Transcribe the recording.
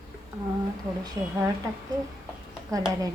थोडीशी हळद टाकते, कलर.